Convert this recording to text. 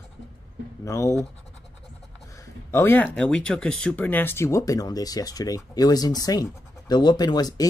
No. Oh yeah, and we took a super nasty whooping on this yesterday. It was insane. The whooping was